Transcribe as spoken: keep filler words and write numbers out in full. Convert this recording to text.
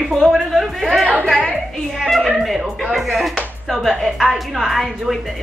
Forward a little bit, okay. And you had me in the middle. Okay. So, but I, you know, I enjoyed the.